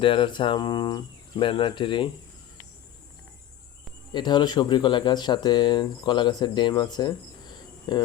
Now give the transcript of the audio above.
There are some banana tree. এটা হলো সবরি কলা গাছ, সাথে কলা গাছের ডেম আছে।